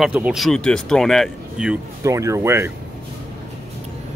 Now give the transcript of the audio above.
Uncomfortable truth is thrown at you, thrown your way.